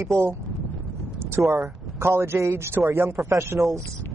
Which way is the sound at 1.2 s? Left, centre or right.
Right.